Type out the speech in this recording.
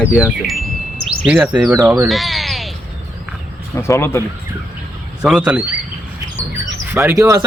Idea আছে। ঠিক আছে, এবারে হবে না। চলো তাহলে। চলো তাহলে। বাড়ি কেউ আছে?